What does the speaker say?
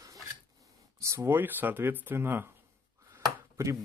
Свой, соответственно, прибор.